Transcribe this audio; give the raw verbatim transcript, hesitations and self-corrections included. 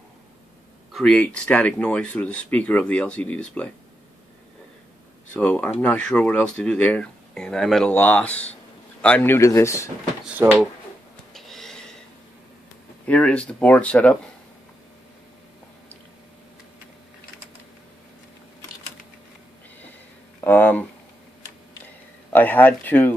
create static noise through the speaker of the L C D display. So I'm not sure what else to do there, and I'm at a loss. I'm new to this, so here is the board setup. Um, I had to